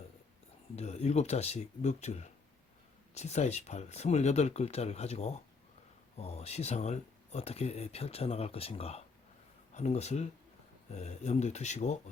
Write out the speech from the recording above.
이제 7자씩 넉 줄, 7, 4, 28, 28글자를 가지고 시상을 어떻게 펼쳐나갈 것인가 하는 것을 염두에 두시고.